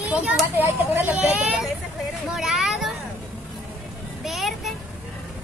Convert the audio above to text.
Morado, verde.